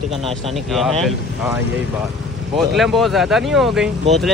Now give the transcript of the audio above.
का नाश्ता नहीं किया है। हाँ यही बात। बोतलें बहुत ज़्यादा नहीं हो गई? बोतलें।